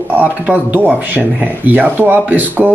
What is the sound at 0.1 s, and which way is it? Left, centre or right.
Speech, right.